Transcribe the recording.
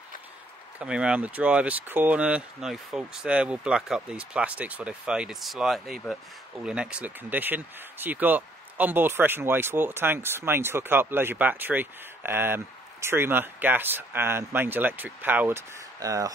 Coming around the driver's corner, no faults there. We'll black up these plastics where they've faded slightly, but all in excellent condition. So you've got onboard fresh and wastewater tanks, mains hookup, leisure battery, Truma gas and mains electric powered.